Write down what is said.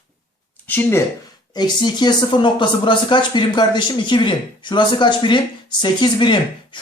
Şimdi eksi 2'ye 0 noktası burası kaç birim kardeşim? 2 birim. Şurası kaç birim? 8 birim.